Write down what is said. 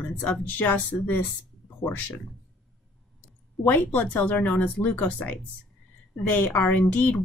Of just this portion. White blood cells are known as leukocytes. They are indeed